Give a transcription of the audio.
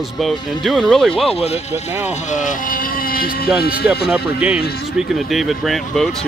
Boat and doing really well with it, but now she's done stepping up her game. Speaking of David Brandt boats,